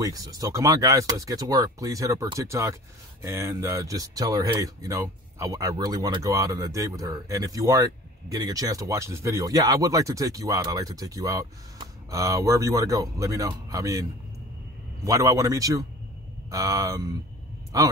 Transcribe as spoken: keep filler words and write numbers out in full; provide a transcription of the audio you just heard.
Weeks. So come on, guys, let's get to work. Please hit up her TikTok and uh, just tell her, hey, you know, I, I really want to go out on a date with her. And if you are getting a chance to watch this video, yeah, I would like to take you out. I'd like to take you out uh, wherever you want to go. Let me know. I mean, why do I want to meet you? Um, I don't know.